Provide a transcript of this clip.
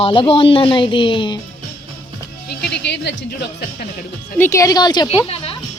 చాలా బాగుందన్న ఇది. ఇంకా నీకేది నచ్చింది చూడు ఒకసారి, తనకు అడుగు ఒకసారి. నీకేది కావాలి చెప్పు.